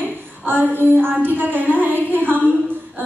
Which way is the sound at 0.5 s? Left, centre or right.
Right.